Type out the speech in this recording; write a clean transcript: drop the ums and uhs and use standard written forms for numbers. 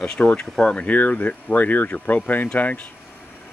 A storage compartment here. Right here is your propane tanks.